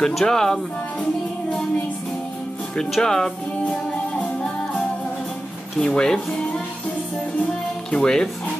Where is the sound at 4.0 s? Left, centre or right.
Centre.